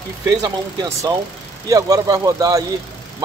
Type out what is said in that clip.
Fez a manutenção e agora vai rodar aí.